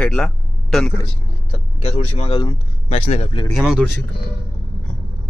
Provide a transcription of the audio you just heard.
साईडला टर्न करायची. चल, घ्या थोडीशी मागं, अजून मॅच नाही आपल्याकडे. घ्या मग थोडीशी.